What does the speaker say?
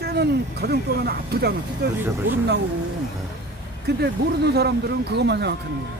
째는 과정 동안 아프잖아. 찢어지고 그렇죠, 그렇죠. 고름 나오고. 근데 모르는 사람들은 그것만 생각하는 거야.